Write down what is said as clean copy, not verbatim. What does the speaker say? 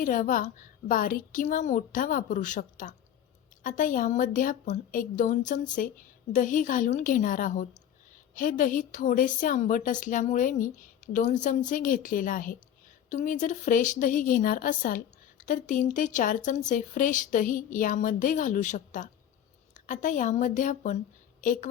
रवा बारीक किंवा मोठा वापरू शकता. आता यामध्ये आपण 1-2 चमचे दही घालून घेणार आहोत. हे दही थोडेसे आंबट असल्यामुळे मी 2 चमचे घेतलेलं आहे. तुम्ही जर फ्रेश दही घेणार असाल तर 3 ते 4 चमचे फ्रेश दही यामध्ये घालू शकता. आता यामध्ये आपण एक